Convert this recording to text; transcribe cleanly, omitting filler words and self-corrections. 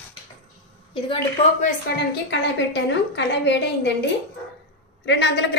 ఇదిగోండి, పోపు వేసుకోవడానికి కళాయి పెట్టాను. కళాయి వేడైందండి. 200.